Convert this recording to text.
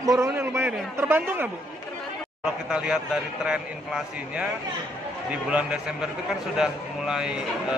Borongnya lumayan ya. Terbantu nggak, Bu? Kalau kita lihat dari tren inflasinya di bulan Desember itu kan sudah mulai.